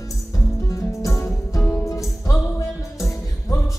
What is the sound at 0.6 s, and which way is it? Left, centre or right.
Music, left.